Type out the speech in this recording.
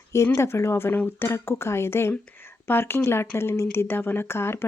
ಎಂದವಳು ಅವನ ಉತ್ತರಕ್ಕೂ ಕಾಯದೆ ಪಾರ್ಕಿಂಗ್ ಲಾಟ್ನಲ್ಲಿ ನಿಂತಿದ್ದ ಅವನ ಕಾರ್.